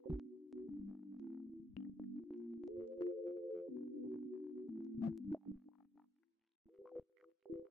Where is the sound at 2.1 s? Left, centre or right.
Centre.